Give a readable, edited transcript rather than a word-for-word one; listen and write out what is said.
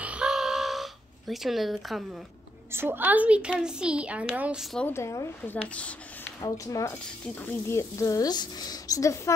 Wait under the camera. So as we can see, and I'll slow down because that's automatically it does. So the